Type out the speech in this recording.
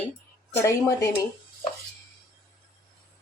कढईमध्ये मी.